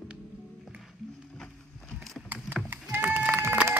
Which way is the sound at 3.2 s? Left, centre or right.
Right.